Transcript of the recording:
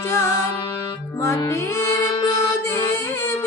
যার মাটির প্রদীপ।